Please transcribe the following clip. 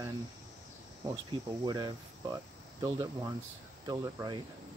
Than most people would have, but build it once, build it right.